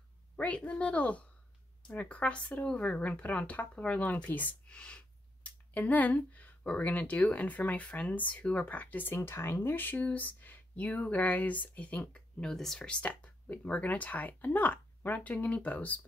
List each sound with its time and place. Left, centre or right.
0.4 s speech: centre
13.0 s speech: left